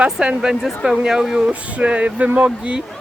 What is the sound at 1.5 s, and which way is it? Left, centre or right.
Speech, right.